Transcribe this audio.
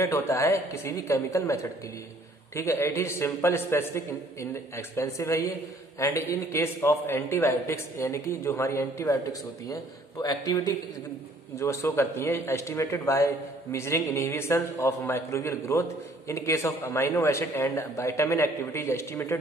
होता है किसी भी केमिकल मेथड के लिए, ठीक है। It is simple, specific, inexpensive है ये। And in case of antibiotics, यानी कि जो हमारी एंटीबायोटिक्स होती हैं वो एक्टिविटी जो शो करती हैं estimated by measuring inhibition of microbial growth. In case of amino acid and vitamin activities estimated।